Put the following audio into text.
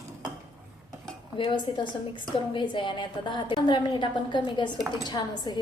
व्यवस्थित असं मिक्स करून घ्यायचं आहे आणि आता 10 ते 15 मिनिट आपण कमी गॅसवरती छान असं हे.